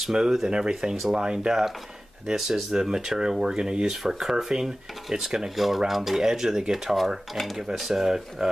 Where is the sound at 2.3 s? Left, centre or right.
Centre.